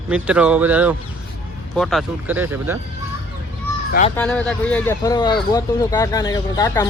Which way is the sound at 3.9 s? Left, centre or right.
Left.